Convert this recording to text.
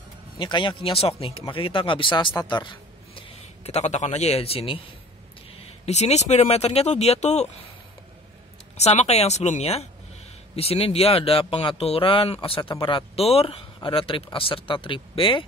Ini kayaknya akinya sok nih, makanya kita nggak bisa starter. Kita katakan aja ya di sini. Di sini speedometernya tuh dia tuh sama kayak yang sebelumnya. Di sini dia ada pengaturan offset temperatur, ada trip A serta trip B.